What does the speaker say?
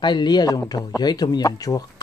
Qaib liab zoo nraug yog ib tug me nyuam ntsuag.